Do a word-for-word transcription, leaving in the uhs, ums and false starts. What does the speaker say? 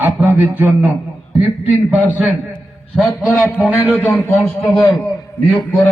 আপনাদের জন্য fifteen percent, শতকরা পনেরো জন কনস্টেবল নিয়োগ করা।